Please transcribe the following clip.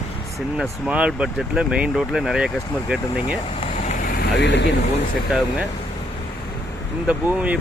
சின்ன ஸ்மால் பட்ஜெட்டில் மெயின் ரோட்டில் நிறைய கஸ்டமர் கேட்டிருந்தீங்க. அவங்களுக்கு இந்த பூமி செட் ஆகுங்க. இந்த பூமியை.